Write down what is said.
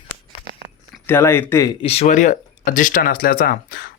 त्याला इथे ईश्वरीय अधिष्ठान असल्याचा.